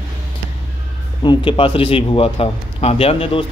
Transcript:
उनके पास रिसीव हुआ था। हाँ, ध्यान दें दोस्तों।